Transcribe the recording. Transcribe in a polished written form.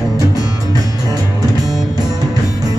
(no speech)